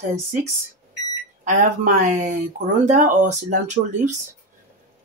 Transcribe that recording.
6. I have my coriander or cilantro leaves.